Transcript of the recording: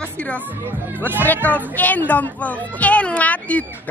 Serious. With freckles and dimples and teeth.